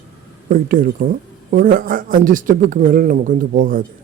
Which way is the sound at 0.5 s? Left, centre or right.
Right.